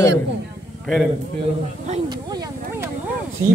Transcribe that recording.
Espérenme. Ay, no, ya no, ya no. Sí.